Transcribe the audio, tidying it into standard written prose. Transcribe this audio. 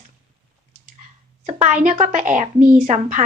สปายเนี่ยก็ไปแอบมีสัมพันธ์